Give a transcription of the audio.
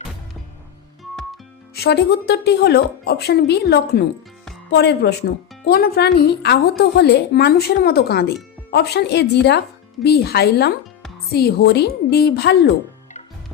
সঠিক উত্তরটি হল অপশান বি লখনৌ। পরের প্রশ্ন, কোন প্রাণী আহত হলে মানুষের মতো কাঁদে? Option A giraffe, B haulm, C হরিণ, ডি ভাল্লুক।